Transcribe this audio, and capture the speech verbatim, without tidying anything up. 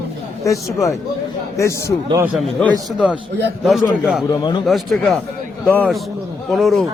তেইশশো কয় তেইশশো দশ আমি তেইশশো দশ দশ টাকা দশ টাকা দশ পনেরো।